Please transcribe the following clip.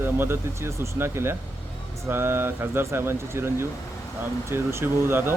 मदतीची सूचना केल्या. खासदार साहेबांचे चिरंजीव आमचे ऋषीभाऊ जाधव.